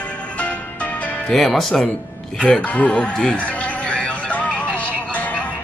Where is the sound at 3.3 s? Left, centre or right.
Left.